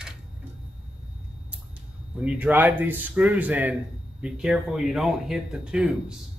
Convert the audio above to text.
When you drive these screws in, be careful you don't hit the tubes.